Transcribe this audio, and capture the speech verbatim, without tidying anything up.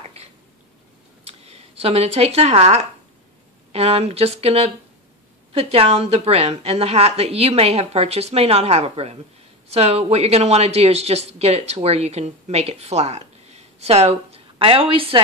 So I'm gonna take the hat and I'm just gonna put down the brim, and the hat that you may have purchased may not have a brim. So what you're gonna wanna do is just get it to where you can make it flat. So I always say